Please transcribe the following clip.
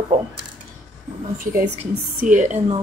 Purple. I don't know if you guys can see it in the